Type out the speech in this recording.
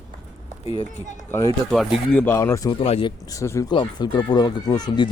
এই আর কি। কারণ এটা তো আর ডিগ্রি বা অনার্সের মতো না যে ফেল করলাম, ফেল করার পরে আমাকে প্রমোশন দিয়ে।